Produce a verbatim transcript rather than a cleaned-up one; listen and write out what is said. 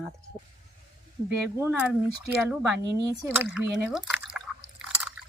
বেগুন আর মিষ্টি আলু বানিয়ে নিয়েছি, এবার ধুয়ে নেব।